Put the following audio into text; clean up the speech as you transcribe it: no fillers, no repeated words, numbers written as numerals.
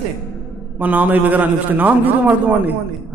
من نام بگران، گوشتے نام گیری مردمانی۔